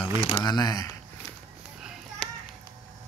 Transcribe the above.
Wih, pangan.